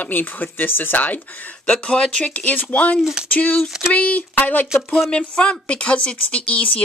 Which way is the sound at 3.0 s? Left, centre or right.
Centre.